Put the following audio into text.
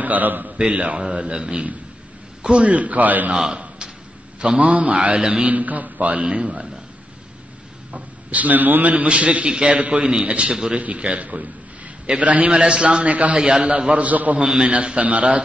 रब्बिल आलमीन, कुल कायनात, तमाम आलमीन का पालने वाला। इसमें मोमिन मुशरिक की कैद कोई नहीं, अच्छे बुरे की कैद कोई नहीं। इब्राहिम अलैहिस्सलाम ने कहा, या अल्लाह वर्ज़ुक़हुम मिन अस-समरात।